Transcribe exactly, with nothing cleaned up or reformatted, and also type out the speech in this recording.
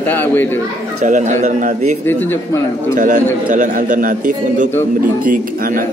Jalan alternatif Ditunjuk mana? Jalan jalan alternatif untuk mendidik anak.